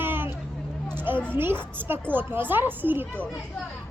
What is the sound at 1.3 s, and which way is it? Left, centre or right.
Speech, right.